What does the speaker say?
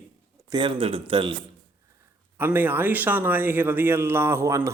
தேர்ந்தெடுத்தல். அன்னை ஆயிஷா நாயகி ரதியல்லாஹு.